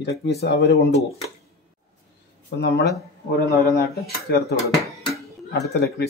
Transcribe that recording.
ഈ leg piece അവർ കൊണ്ടുപോകും. അപ്പം നമ്മൾ ഓരോന്നോരോന്നായിട്ട് ചേർത്ത് കൊടുക്കും. അടുത്ത ലെഗ് പീസ്.